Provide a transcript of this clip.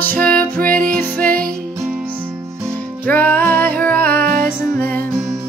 Her pretty face, dry her eyes, and then.